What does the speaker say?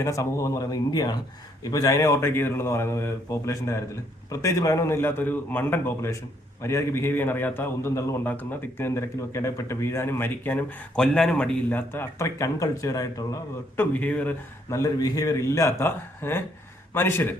ജനസമൂഹം എന്ന് പറയുന്നത് ഇന്ത്യയാണ്. ഇപ്പോൾ ചൈനയെ ഓവർടേക്ക് ചെയ്തിട്ടുണ്ടെന്ന് പറയുന്നത് പോപ്പുലേഷന്റെ കാര്യത്തിൽ. പ്രത്യേകിച്ച് പ്രയോജനമൊന്നും ഇല്ലാത്തൊരു മണ്ടൻ പോപ്പുലേഷൻ, മര്യാദയ്ക്ക് ബിഹേവ് ചെയ്യാൻ അറിയാത്ത, ഉന്തും തള്ളും ഉണ്ടാക്കുന്ന, തിക്കിനും തിരക്കിലും ഒക്കെ ഇടപെട്ട് വീഴാനും മരിക്കാനും കൊല്ലാനും മടിയില്ലാത്ത, അത്രയ്ക്ക് അൺകൾച്ചേർഡ് ആയിട്ടുള്ള, ഒട്ടും ബിഹേവിയർ, നല്ലൊരു ബിഹേവിയർ ഇല്ലാത്ത മനുഷ്യർ.